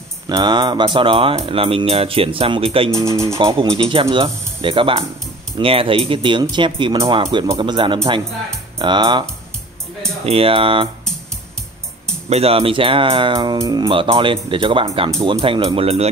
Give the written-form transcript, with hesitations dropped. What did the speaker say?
Đó, và sau đó là mình chuyển sang một cái kênh có cùng với tiếng chép nữa để các bạn nghe thấy cái tiếng chép khi mà nó hòa quyện vào cái dàn âm thanh. Đó. Thì bây giờ mình sẽ mở to lên để cho các bạn cảm thụ âm thanh lại một lần nữa.